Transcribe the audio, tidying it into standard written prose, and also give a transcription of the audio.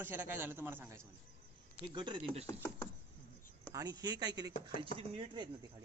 याला काय झालं तुम्हाला सांगायचं म्हणजे हे गटर आहेत इंडस्ट्रीचे आणि हे काय केले की खालची जी निळी ट्रे आहेत ना ते खाली.